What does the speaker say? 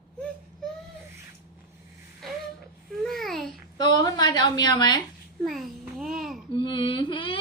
ไม่ โตขึ้นมาจะเอาเมียไหม ไม่ อือหือ